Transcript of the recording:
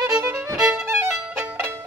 (no speech)